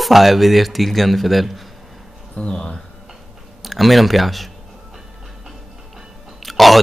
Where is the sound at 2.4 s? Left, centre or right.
Left.